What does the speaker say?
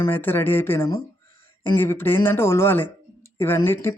మేమైతే రెడీ అయిపోయినాము. ఇంక ఇవి ఇప్పుడు ఏంటంటే ఒలవాలి ఇవన్నిటిని.